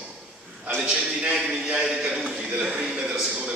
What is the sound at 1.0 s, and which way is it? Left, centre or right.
Speech, centre.